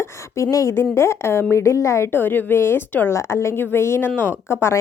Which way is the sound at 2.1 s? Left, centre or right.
Left.